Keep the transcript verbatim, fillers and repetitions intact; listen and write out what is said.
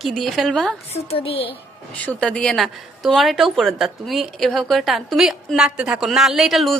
কি দিয়ে ফেলবা? সুতো দিয়ে। সুতা দিয়ে না, তোমার এটা উপরের দাঁত, তুমি এভাবে করে টান, তুমি নাড়তে থাকো, নাড়লে এটা লুজ।